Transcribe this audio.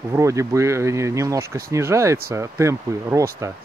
Вроде бы немножко снижается темпы роста.